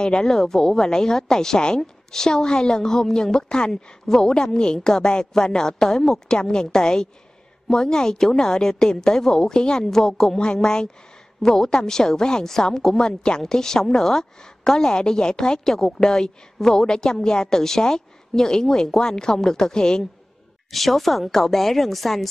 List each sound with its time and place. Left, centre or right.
0.0 s a woman's voice: centre
20.7 s speech: centre